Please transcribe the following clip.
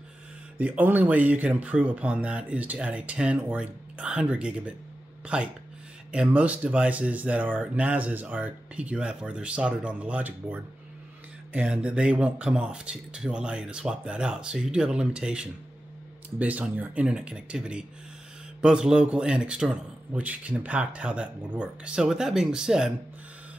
The only way you can improve upon that is to add a 10 or a 100 gigabit pipe. And most devices that are NASs are PQF, or they're soldered on the logic board, and they won't come off to allow you to swap that out. So you do have a limitation based on your internet connectivity, both local and external, which can impact how that would work. So with that being said,